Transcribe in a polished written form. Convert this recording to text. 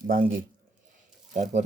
বাঙ্গি। তারপর।